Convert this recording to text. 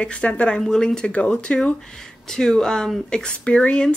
Extent that I'm willing to go to experience.